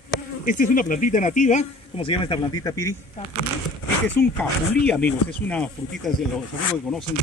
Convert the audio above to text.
Esta es una plantita nativa. ¿Cómo se llama esta plantita, Piri? Capulí. Este es un capulí, amigos. Es una frutita de los amigos que conocen.